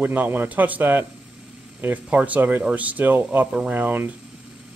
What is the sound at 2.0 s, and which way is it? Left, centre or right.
Speech, right.